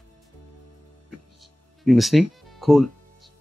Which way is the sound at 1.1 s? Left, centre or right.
Right.